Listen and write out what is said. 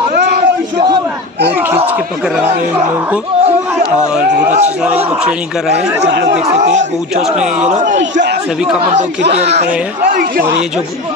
बहुत खींच के पकड़ रहा है इन लोगों को और बहुत अच्छी तरह ये लोग ट्रेनिंग कर रहे हैं। आप लोग देख सकते हैं बहुत जोश में है ये लोग, सभी कमांडो की तैयारी कर रहे हैं। और ये जो।